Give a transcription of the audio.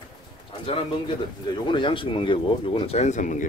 잔잔한 멍게들, 이제 요거는 양식 멍게고 요거는 자연산 멍게.